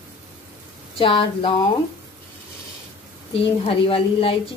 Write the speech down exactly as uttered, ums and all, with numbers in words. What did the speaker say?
चार लौंग, तीन हरी वाली इलायची।